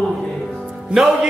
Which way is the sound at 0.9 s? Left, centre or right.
Centre.